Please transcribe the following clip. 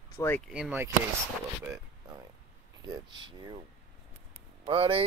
It's like in my case a little bit. Let me get you, buddy.